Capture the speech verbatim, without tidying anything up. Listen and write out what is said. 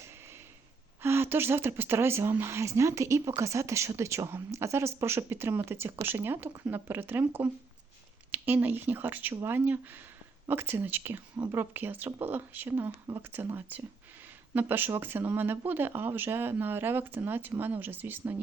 Тож завтра постараюся вам зняти і показати, що до чого. А зараз прошу підтримати цих кошеняток на перетримку і на їхнє харчування. Вакциночки. Обробки я зробила ще на вакцинацію. На першу вакцину у мене буде, а вже на ревакцинацію у мене вже, звісно, ні.